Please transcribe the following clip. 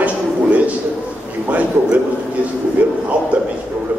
Turbulência e mais problemas do que esse governo altamente problemático.